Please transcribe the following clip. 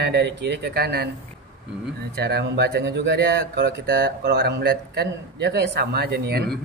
Dari kiri ke kanan. Nah, cara membacanya juga dia kalau orang melihat kan dia kayak sama aja nih kan.